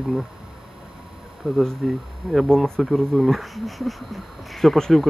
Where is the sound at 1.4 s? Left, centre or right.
Centre.